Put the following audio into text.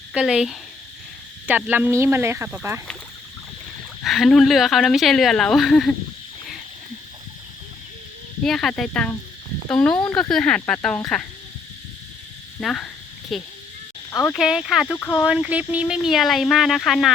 ก็เลย จัดลำนี้มาเลยค่ะป๊าป๊า นู่นเรือเขานะไม่ใช่เรือเรา เนี่ยค่ะไตตัง ตรงนู้นก็คือหาดป่าตองค่ะ เนาะโอเค โอเคค่ะทุกคนคลิปนี้ไม่มีอะไรมากนะคะ